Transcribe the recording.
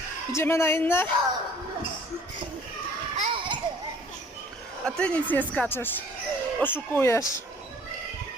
Idziemy na inne? A ty nic nie skaczesz. Oszukujesz.